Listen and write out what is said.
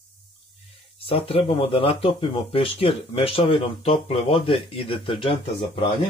Sad trebamo da natopimo peškir mešavinom tople vode i deterdženta za pranje.